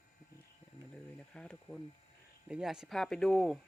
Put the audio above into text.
มาเลยนะคะ ทุกคน เดี๋ยวย่าสิพาไปดู